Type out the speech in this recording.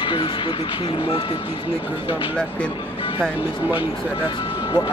Race for the cream, most of these niggas I'm lapping. Time is money, so that's what.